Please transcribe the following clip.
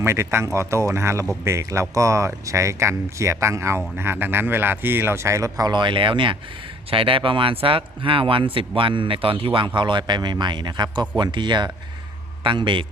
ไม่ได้ตั้งออโต้นะฮะระบบเบรกเราก็ใช้การเขี่ยตั้งเอานะฮะดังนั้นเวลาที่เราใช้รถเพลาลอยแล้วเนี่ยใช้ได้ประมาณสัก 5 วัน 10 วันในตอนที่วางเพลาลอยไปใหม่ๆนะครับก็ควรที่จะ ตั้งเบรก